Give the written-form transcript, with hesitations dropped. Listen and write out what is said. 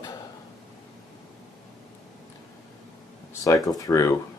Cycle through.